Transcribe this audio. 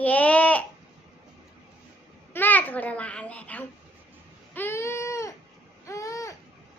ये मैं थोड़ा ला लेता हूँ।